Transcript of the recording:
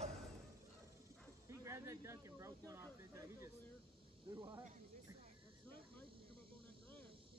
He grabbed that duck and broke one off his. He just. Do what? That snake may come up on that grass.